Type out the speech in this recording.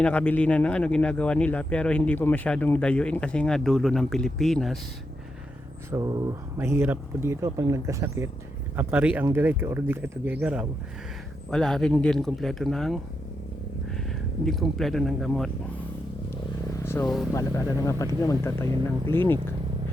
Nakabili na ng ano ginagawa nila, pero hindi pa masyadong dayuin kasi nga dulo ng Pilipinas. So mahirap po dito pag nagkasakit. Aparri ang diretso or di ito Tuguegarao. Wala rin din kompleto ng hindi kompleto ng gamot. So balak ata ng kapatid niya magtatayo ng clinic.